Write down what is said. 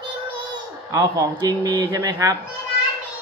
เอาของจริงมีใช่ไหมครับ